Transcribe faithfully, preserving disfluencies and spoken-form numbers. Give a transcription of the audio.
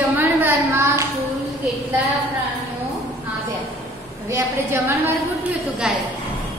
જમણવારમાં કુલ કેટલા પ્રાણીઓ આવ્યા? હવે આપણે જમણવાર ગોઠવ્યું હતું ગાય.